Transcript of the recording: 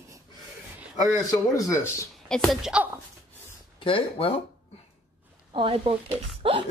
Okay, so what is this? It's a... Oh! Okay, well. Oh, I bought this.